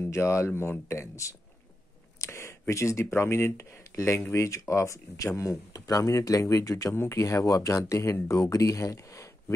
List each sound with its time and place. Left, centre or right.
0.0 s speech: left
2.1 s a sound: left
2.7 s speech: left